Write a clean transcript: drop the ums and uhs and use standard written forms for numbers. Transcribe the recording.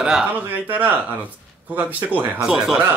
彼女がいたら告白してこうへんはずやから。